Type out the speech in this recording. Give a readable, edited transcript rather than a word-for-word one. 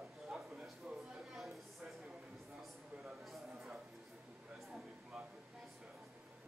Tako nešto, se setim, znao sam koje radosti sam ja uzeo tu predstavu i plakati i sve ostalo.